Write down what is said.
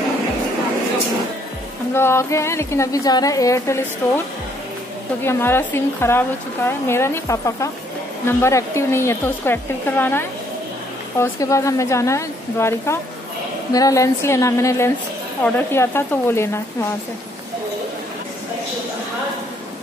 हम लोग आ गए हैं, लेकिन अभी जा रहे हैं एयरटेल स्टोर, क्योंकि हमारा सिम ख़राब हो चुका है। मेरा नहीं, पापा का नंबर एक्टिव नहीं है, तो उसको एक्टिव करवाना है। और उसके बाद हमें जाना है द्वारिका। मेरा लेंस लेना है, मैंने लेंस ऑर्डर किया था तो वो लेना है वहाँ से।